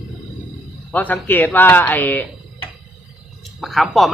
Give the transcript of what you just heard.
เพราะสังเกตว่าไอ้ มะขามป้อม